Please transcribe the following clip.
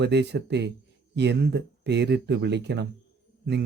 ഉപദേശത്തെ എന്ത് പേരിട്ട് വിളിക്കണം?